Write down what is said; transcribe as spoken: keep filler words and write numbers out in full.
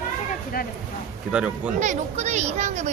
기다렸어. 기다렸군. 근데 로크데이 이상한 게 뭐.